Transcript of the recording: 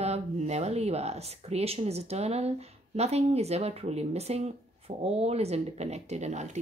Never leave us. Creation is eternal. Nothing is ever truly missing, for all is interconnected and